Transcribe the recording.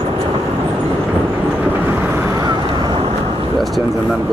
Christian.